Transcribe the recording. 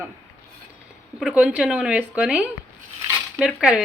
ఇప్పుడు కొంచెం నూనె వేసుకొని మిరపకాయలు.